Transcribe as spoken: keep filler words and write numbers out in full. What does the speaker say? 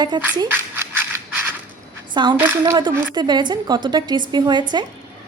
দেখাচ্ছি। সাউন্ডটা শুনে হয়তো বুঝতে পেরেছেন কতটা ক্রিস্পি হয়েছে।